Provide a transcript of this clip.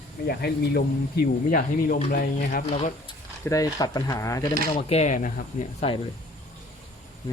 ไม่อยากให้มีลมผิว ไม่อยากให้มีลมอะไรเงี้ยครับ เราก็จะได้ตัดปัญหาจะได้ไม่ต้องมาแก้นะครับ เนี่ยใส่ไปเลย